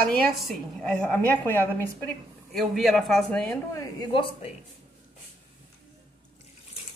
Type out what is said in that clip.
Farinha é assim. A minha cunhada me explicou, eu vi ela fazendo e gostei.